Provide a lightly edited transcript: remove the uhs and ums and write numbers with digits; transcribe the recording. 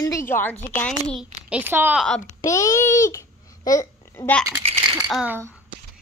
In the yards again, they saw a big that.